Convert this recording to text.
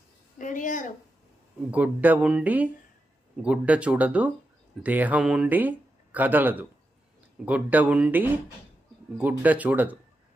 గడియారం. గుడ్డ ఉండి గుడ్డ చూడదు, దేహం ఉండి కదలదు. గుడ్డ ఉండి గుడ్డ చూడదు.